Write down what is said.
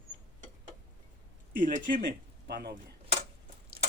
I lecimy, panowie.